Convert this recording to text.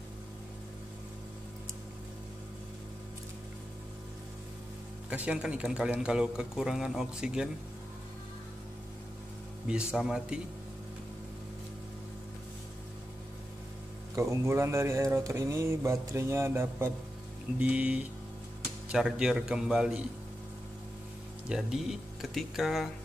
Kasihan kan ikan kalian kalau kekurangan oksigen, bisa mati. Keunggulan dari aerator ini, baterainya dapat di charger kembali. Jadi ketika